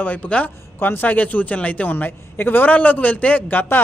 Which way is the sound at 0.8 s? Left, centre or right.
Left.